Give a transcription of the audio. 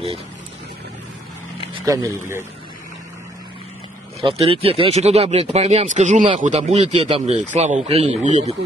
Блядь. В камере, блядь. Авторитет. Я еще туда, блядь, парням скажу, нахуй, там будет тебе там, блядь, слава Украине, уебок.